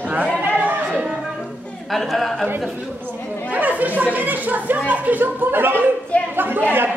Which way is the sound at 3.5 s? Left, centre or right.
Right.